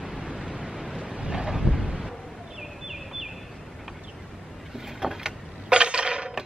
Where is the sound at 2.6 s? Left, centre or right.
Centre.